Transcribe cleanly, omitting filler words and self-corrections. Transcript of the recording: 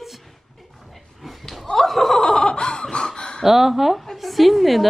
Ага, сильный, да?